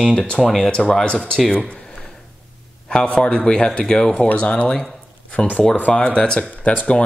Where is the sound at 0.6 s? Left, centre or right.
Left.